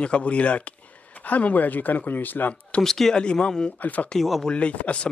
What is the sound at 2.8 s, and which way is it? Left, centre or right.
Speech, centre.